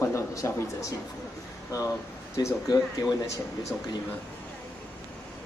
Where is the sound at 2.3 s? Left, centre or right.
Left.